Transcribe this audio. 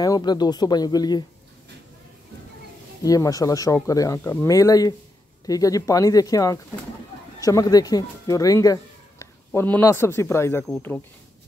हूँ अपने दोस्तों भाइयों के लिए। ये माशाल्लाह शौक करें आँख का, मेल है ये, ठीक है जी। पानी देखें, आँख में चमक देखें, जो रिंग है, और मुनासिब सी प्राइस है कबूतरों की।